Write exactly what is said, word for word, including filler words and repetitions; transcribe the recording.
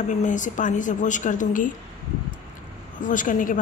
अभी मैं इसे पानी से वॉश कर दूँगी। वॉश करने के बाद।